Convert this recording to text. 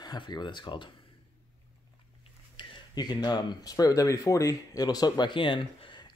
I forget what that's called. You can spray it with WD-40, it'll soak back in.